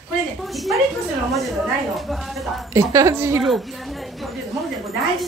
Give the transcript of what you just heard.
これね、引っ張りっこするおもちゃじゃないの。ちょっと。エナジーロープ。ももちゃん、これ大事。